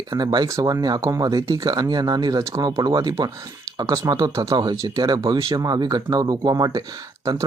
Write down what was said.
અને બાઇક સવારની આંખોમાં રેતી કે અન્ય નાની રજકણો પડવાથી પણ અકસ્માતો થતા હોય છે. ત્યારે ભવિષ્યમાં આવી ઘટનાઓ રોકવા માટે તંત્ર